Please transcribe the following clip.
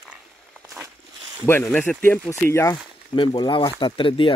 Bueno, en ese tiempo sí ya me embolaba hasta 3 días.